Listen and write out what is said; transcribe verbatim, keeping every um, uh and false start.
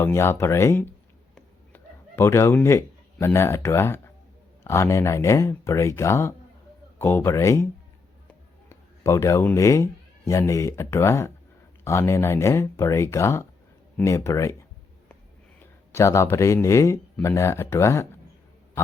ညဘရိတ်ဗုဒ္ဓဟူးနေ့မနက်အတွက်အားနည်းနိုင်တဲ့ဘရိတ်ကကိုးဘရိတ်ဗုဒ္ဓဟူးနေ့ညနေအတွက်အားနည်းနိုင်တဲ့ဘရိတ်ကနှစ်ဘရိတ်ကြာသပတေးနေ့မနက်အတွက်။